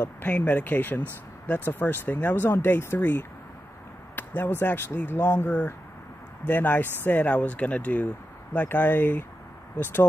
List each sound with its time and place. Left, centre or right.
0.0 s speech: left